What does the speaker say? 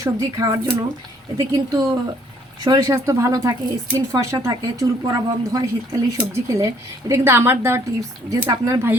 সবজি খাওয়ার জন্য। এতে কিন্তু শরীর স্বাস্থ্য ভালো থাকে, স্কিন ফর্সা থাকে, চুল পড়া বন্ধ হয় শীতকালীন সবজি খেলে। এটা কিন্তু আমার দেওয়া টিপস, যেহেতু আপনার ভাই।